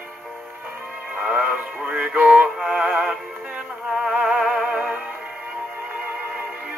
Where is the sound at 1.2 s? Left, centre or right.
Centre.